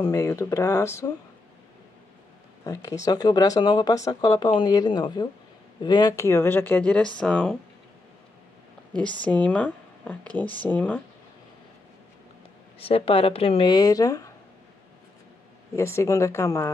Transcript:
Meio do braço. Aqui, só que o braço eu não vou passar cola pra unir ele não, viu? Vem aqui, ó, veja aqui a direção de cima, aqui em cima. Separa a primeira e a segunda camada.